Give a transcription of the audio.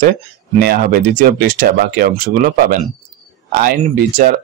নেওয়া হবে। দ্বিতীয় পৃষ্ঠায় বাকি অংশগুলো পাবেন। আইন, বিচার।